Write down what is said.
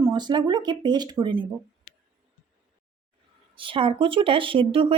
মশলাগুলোকে পেস্ট করে নেব। সারকচুটা সেদ্ধ হয়ে।